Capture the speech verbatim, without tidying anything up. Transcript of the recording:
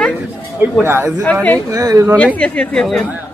Yeah, is it Okay. running? Yeah, it's running. Yes, yes, yes, yes, yes.